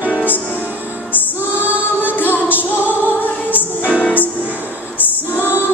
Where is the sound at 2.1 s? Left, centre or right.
Left.